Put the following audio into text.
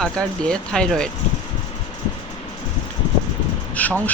আকার দিয়ে থাইরয়েড।